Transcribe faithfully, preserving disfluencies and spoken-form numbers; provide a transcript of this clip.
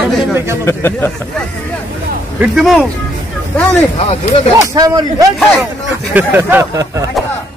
Hit দিমু। হ্যাঁ, জোরে।